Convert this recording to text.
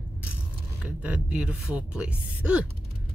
Look at that beautiful place. Ugh.